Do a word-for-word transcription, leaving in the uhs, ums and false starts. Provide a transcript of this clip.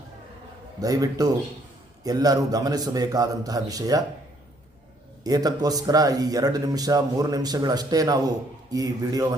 ದಯವಿಟ್ಟು ಎಲ್ಲರೂ ಗಮನಿಸಬೇಕಾದಂತಹ ವಿಷಯ. ಏತಕ್ಕೋಸ್ಕರ ಈ ಎರಡು ನಿಮಿಷ, ಮೂರು ನಿಮಿಷಗಳಷ್ಟೇ ನಾವು ಈ ವಿಡಿಯೋವನ್ನು.